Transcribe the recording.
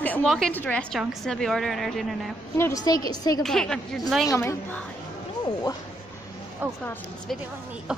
Walk into the restaurant because they'll be ordering our dinner now. No, just say goodbye. Caitlin, you're lying on me. No. Oh God, it's videoing me.